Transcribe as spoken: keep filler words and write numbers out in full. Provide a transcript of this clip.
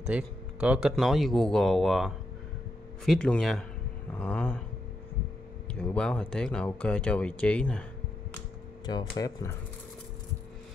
Tiết có kết nối với Google uh, Fit luôn nha. Đó. Dự báo thời tiết nè, ok, cho vị trí nè, cho phép nè.